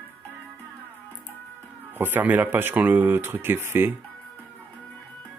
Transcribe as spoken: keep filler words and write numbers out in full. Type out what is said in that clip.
Refermer la page quand le truc est fait.